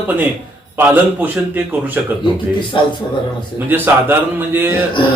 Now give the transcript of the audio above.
पालन पोषण ते करू शकत नव्हते. हे किती साल साधारण असेल? म्हणजे साधारण म्हणजे.